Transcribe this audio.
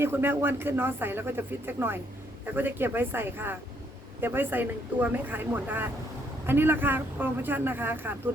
คุณแม่อ้วนขึ้นเนาะใส่แล้วก็จะฟิตสักหน่อย แต่ก็จะเก็บไว้ใส่ค่ะ เก็บไว้ใส่หนึ่งตัวไม่ขายหมดนะคะ อันนี้ราคาโปรโมชั่นนะคะขาดทุน